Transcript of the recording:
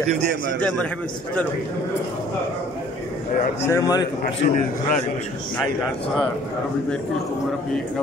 دائما مرحبا، تفضلوا. السلام عليكم. عشان الصغار باش نعيد على الصغار، ربي يبارك لكم وربي.